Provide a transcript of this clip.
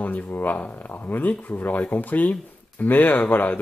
Au niveau harmonique, vous l'aurez compris. Mais voilà.